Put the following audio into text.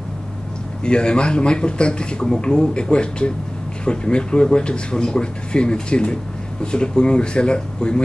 Y además lo más importante es que como club ecuestre, que fue el primer club ecuestre que se formó con este fin en Chile, nosotros pudimos ingresar